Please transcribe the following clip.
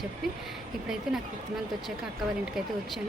చెప్పి ఇప్పుడైతే నాకు 5th month వచ్చాక అక్క వాళ్ళ ఇంటికి అయితే వచ్చాను.